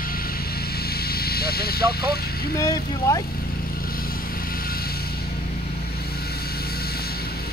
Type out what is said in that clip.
Can I finish out, Coach? You may if you like.